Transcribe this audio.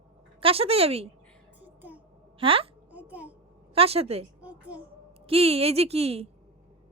কার সাথে যাবি? হ্যাঁ, কার সাথে? কি এই যে কি?